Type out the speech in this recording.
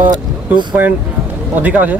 2 point ଅଧିକା ଅଛେ।